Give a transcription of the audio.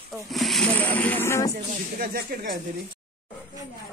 चलो अभी हम। नमस्ते। जैकेट का है तेरी?